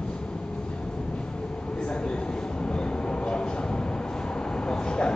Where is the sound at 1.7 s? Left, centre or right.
Left.